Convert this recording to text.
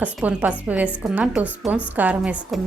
1 spoon పసుపు వేసుకుందాం. 2 spoons కారం వేసుకుందాం.